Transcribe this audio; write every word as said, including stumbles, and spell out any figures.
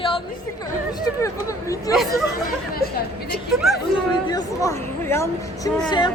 Yanlışlıkla öpüştük ve bunun videosu var. Bunun videosu var. Yanlış. Şimdi şey.